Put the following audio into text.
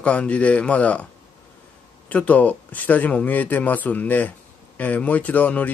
感じで、まだちょっと下地も見えてますんで、もう一度塗り。